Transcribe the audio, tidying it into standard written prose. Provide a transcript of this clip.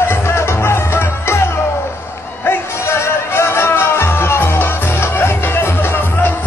Se pasa el pueblo. ¡Venga la Diana! ¡Venga los aplausos!